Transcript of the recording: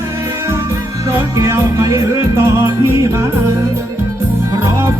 น้องแก้วไม่ต่อพี่มา รอ